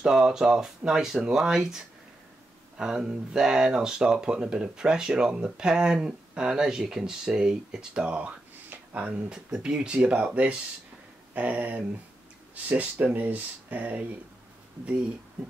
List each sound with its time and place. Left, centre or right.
0.0 s speech: centre